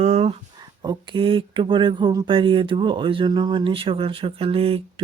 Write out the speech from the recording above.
ওকে একটু পরে ঘুম পাড়িয়ে দেবো, ওই জন্য মানে সকাল সকালে একটু।